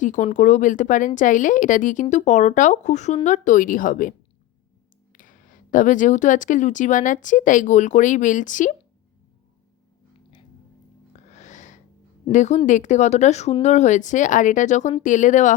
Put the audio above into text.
ত্রিকোণ করেও বেলতে পারেন চাইলে। এটা দিয়ে কিন্তু পরোটাও খুব সুন্দর তৈরি হবে। তবে যেহেতু আজকে লুচি বানাচ্ছি তাই গোল করেই বেলছি। দেখুন দেখতে কতটা সুন্দর হয়েছে। আর এটা যখন তেলে দেওয়া